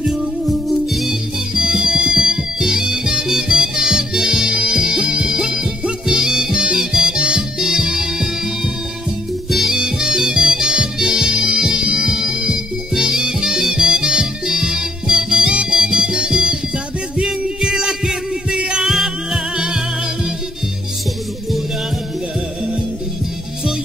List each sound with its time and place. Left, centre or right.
0.5 s music: centre
1.5 s music: centre
5.2 s music: centre
9.5 s music: centre
9.8 s music: right
12.1 s music: right
18.9 s music: centre
19.5 s music: right